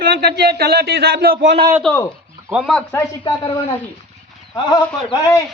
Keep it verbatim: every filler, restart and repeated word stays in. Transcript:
કરજે, તલાટી સાહેબ નો ફોન આવ્યો તો. કોમક સહી સિક્કા કરવાના છે. હા, ભાઈ.